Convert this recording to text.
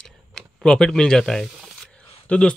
Profit मिल जाता है। तो दोस्तों।